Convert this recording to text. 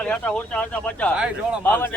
46, 47, 50, 52.